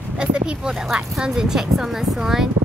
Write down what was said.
That's the people that like comes and checks on the salon.